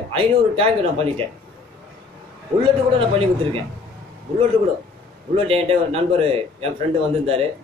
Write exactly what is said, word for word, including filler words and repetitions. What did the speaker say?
ஐநூறு டேங்க் நான் பண்ணிட்டேன். புல்லட்டு கூட நான் பண்ணி கொடுத்துருக்கேன். புல்லட்டு கூட புல்லட் என்கிட்ட ஒரு நண்பர், என் ஃப்ரெண்டு வந்திருந்தார்.